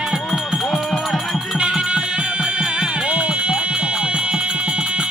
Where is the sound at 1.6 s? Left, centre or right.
Centre.